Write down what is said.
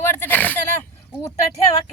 वरचं त्याला उठा ठेवा.